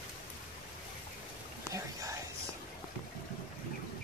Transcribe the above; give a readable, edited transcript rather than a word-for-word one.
There he goes.